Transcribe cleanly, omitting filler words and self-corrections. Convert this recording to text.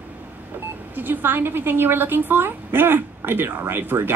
Did you find everything you were looking for? Yeah, I did all right for a guy.